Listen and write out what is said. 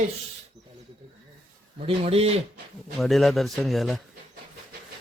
मडी मडी. वडीला दर्शन घ्यायला.